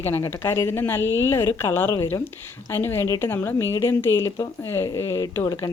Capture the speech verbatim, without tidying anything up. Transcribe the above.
കേട്ടോ. കാര്യം ഇതിന് നല്ലൊരു കളർ വരും. അതിന് വേണ്ടിയിട്ട് നമ്മൾ മീഡിയം തീയിലിപ്പം ഇട്ട് കൊടുക്കേണ്ട.